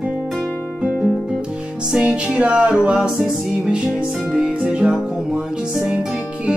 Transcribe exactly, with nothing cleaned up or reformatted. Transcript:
Sem tirar o ar, sem se mexer, sem desejar como antes sempre quis.